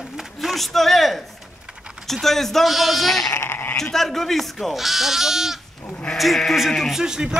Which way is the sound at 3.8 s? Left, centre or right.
Centre.